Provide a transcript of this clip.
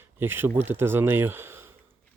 Якщо будете за нею.